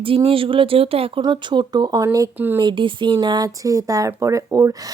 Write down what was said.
জিনিসগুলো যেহেতু এখনও ছোট, অনেক মেডিসিন আছে, তারপরে ওর।